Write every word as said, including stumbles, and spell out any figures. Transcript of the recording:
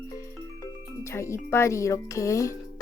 자, 이빨이 이렇게.